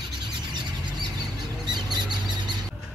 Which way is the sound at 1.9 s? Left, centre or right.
Right.